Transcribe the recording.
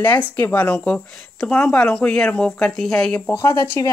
Legs के बालों को, तमाम बालों को ये रिमूव करती है। ये बहुत अच्छी।